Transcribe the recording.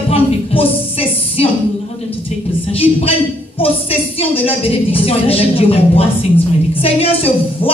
Prendre possession. You allow them to take possession. Ils prennent possession de leur bénédiction, éternel Dieu mon roi. Blessings, mighty God. Seigneur, ce voile.